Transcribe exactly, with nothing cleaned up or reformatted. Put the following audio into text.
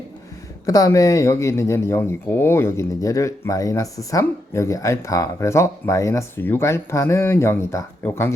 그 다음에 여기 있는 얘는 영이고 여기 있는 얘를 마이너스 삼, 여기 알파. 그래서 마이너스 육 알파는 영이다. 요 관계.